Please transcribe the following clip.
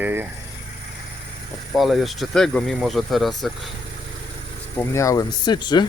Odpalę jeszcze tego, mimo że teraz, jak wspomniałem, syczy.